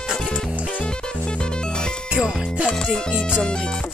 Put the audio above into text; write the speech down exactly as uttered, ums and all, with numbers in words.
My god, that thing eats them like for.